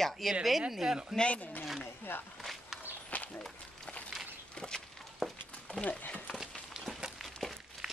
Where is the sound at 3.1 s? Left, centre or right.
Left.